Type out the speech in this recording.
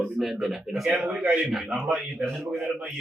പിന്നെ എന്തിനാ? പിന്നെ ഒരു കാര്യം കൂടി, നമ്മളെ ഈ തെരഞ്ഞെടുപ്പ് നേരിടുന്ന.